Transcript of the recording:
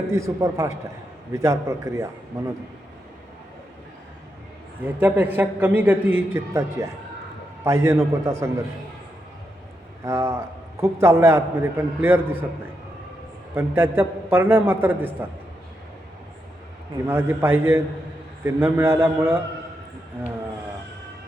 ती सुपरफास्ट आहे विचार प्रक्रिया, मनोधर्म. याच्यापेक्षा कमी गती ही चित्ताची आहे. पाहिजे नकोचा संघर्ष हा खूप चालला आहे आतमध्ये, पण क्लिअर दिसत नाही. पण त्याच्या परिणाम मात्र दिसतात की मला जे पाहिजे ते न मिळाल्यामुळं.